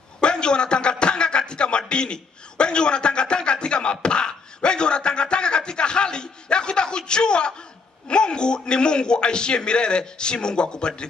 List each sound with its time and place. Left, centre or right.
0.2 s a man's voice: left